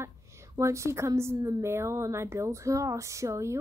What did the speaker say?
Once she comes in the mail and I build her, I'll show you.